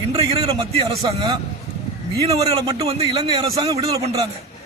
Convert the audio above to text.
இன்றைக்கு இருக்கிற மத்திய அரசாங்கம் மீனவர்களை மட்டும் வந்து இலங்கை அரசாங்கம் விடுதலை பண்றாங்க.